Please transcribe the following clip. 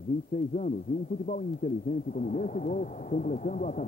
26 anos, e um futebol inteligente como nesse gol, completando a tabela.